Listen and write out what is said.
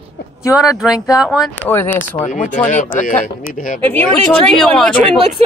Do you want to drink that one or this one? Which one do you You need to have the If you were to drink one, which one looks the